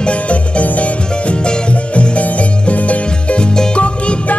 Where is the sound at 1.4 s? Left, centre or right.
Left.